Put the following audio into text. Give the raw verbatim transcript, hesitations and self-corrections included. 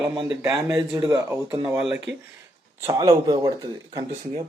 మంది డ్యామేజ్డ్గా అవుతున్న వాళ్ళకి చాలా ఉపయోగపడుతుంది. కనిపిస్తుంది.